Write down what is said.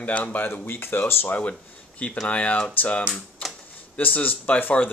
Down by the week though, so I would keep an eye out. This is by far the